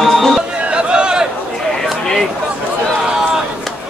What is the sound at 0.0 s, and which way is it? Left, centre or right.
Music, centre.